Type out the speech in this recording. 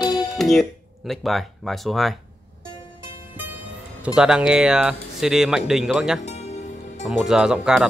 Next bài, bài số 2. Chúng ta đang nghe CD Mạnh Đình các bác nhé. Một giờ giọng ca đạt.